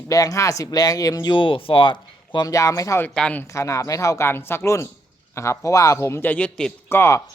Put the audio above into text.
แรง 50 แรง MU Ford ความยาวไม่เท่ากัน ขนาดไม่เท่ากันสักรุ่นนะครับ เพราะว่าผมจะยึดติดก็